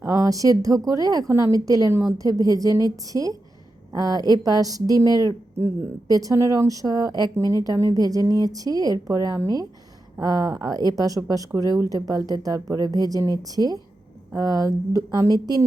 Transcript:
সেদ্ধ করে এখন আমি তেলের মধ্যে ভেজে নিচ্ছি। এপাশ ডিমের পেছনের অংশ 1 মিনিট আমি ভেজে নিয়েছি। এরপরে আমি এপাশ ওপাশ করে উল্টে পাল্টে তারপরে ভেজে নিচ্ছি। আমি 3